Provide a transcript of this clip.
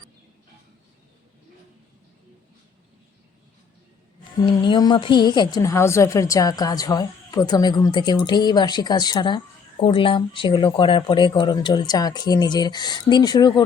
নিয়মমাফিক একজন হাউসওয়াইফের যা কাজ হয়, প্রথমে ঘুম থেকে উঠেই বাসি কাজ সারা করলাম। সেগুলো করার পরে গরম জল চা খেয়ে নিজের দিন শুরু।